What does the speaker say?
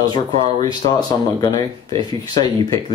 Does require a restart, so I'm not going to. But if you say you pick